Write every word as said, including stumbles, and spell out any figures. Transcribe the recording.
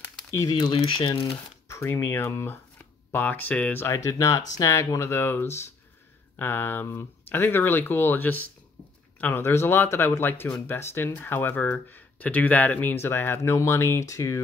Eeveelution premium boxes. I did not snag one of those. Um, I think they're really cool. It just, I don't know, there's a lot that I would like to invest in. However, to do that, it means that I have no money to